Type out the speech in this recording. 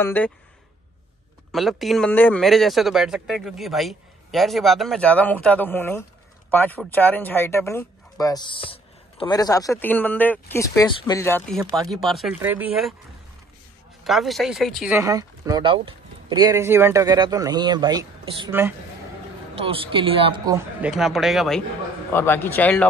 बंदे, मतलब 3 बंदे मेरे जैसे तो बैठ सकते हैं, क्योंकि भाई जाहिर सी बात है मैं ज़्यादा मोटा तो हूँ नहीं, 5 foot 4 inch height है अपनी बस, तो मेरे हिसाब से 3 बंदे की स्पेस मिल जाती है। बाकी पार्सल ट्रे भी है, काफ़ी सही सही चीज़ें हैं, no doubt. Rear AC vent वगैरह तो नहीं है भाई इसमें, तो उसके लिए आपको देखना पड़ेगा भाई। और बाकी चाइल्ड लॉक।